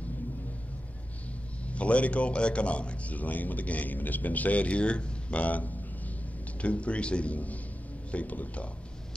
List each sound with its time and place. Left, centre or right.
1.7 s a man's voice: left